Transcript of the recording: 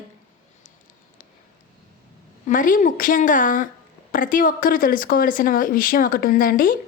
మరీ ముఖ్యంగా ప్రతి ఒక్కరూ తెలుసుకోవాల్సిన విషయం ఒకటి ఉందండి.